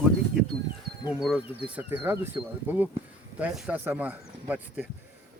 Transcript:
І тут був мороз до 10 градусів, але було та сама, бачите,